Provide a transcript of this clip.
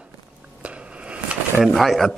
And I